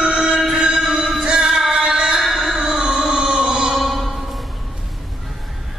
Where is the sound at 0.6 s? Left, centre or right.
Right.